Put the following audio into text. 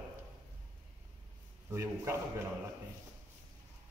Lo voy a buscar porque la verdad es que...